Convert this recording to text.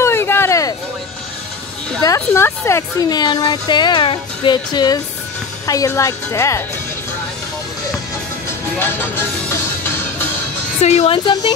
You got it. That's my sexy man right there, bitches. How you like that? So you want something?